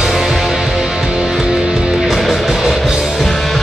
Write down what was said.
(no speech)